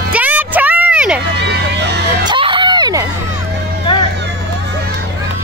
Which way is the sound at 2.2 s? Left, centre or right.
Centre.